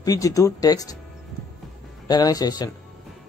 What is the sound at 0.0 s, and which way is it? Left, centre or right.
Speech, centre.